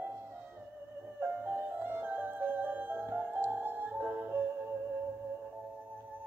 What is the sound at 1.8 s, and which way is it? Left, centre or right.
Music, right.